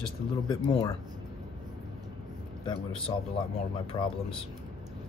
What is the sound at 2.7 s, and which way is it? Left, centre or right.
Speech, centre.